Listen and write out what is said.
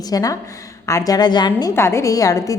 না। আর যারা যাননি তাদের এই আরতি।